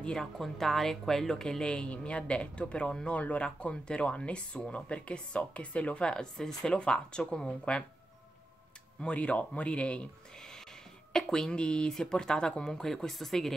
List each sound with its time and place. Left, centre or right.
0.0 s speech: centre; by 3.4 s left
3.4 s speech: centre
9.0 s speech: left
11.1 s speech: centre